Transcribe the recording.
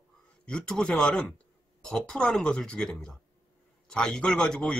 유튜브 생활은 버프라는 것을 주게 됩니다. 자, 이걸 가지고.